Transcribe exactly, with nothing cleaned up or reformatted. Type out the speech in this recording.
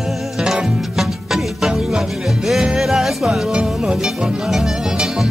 Mitã Mirendera escuadrón ojeforma.